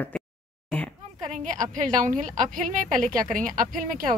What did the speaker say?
हैं। हम करेंगे uphill downhill. Uphill में पहले क्या करेंगे, अपहिल में क्या